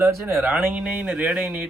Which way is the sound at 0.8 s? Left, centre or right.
Right.